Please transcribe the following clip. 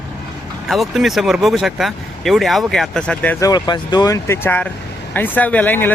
आवक तुम्ही समोर बघू शकता, एवढी आवक आहे आता सध्या जवळपास 2 ते 4 आणि सहाव्या लाईनीला.